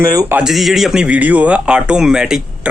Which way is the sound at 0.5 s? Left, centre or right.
Centre.